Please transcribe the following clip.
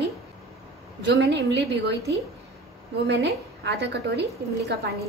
जो मैंने इमली भिगोई थी वो मैंने आधा कटोरी इमली का पानी।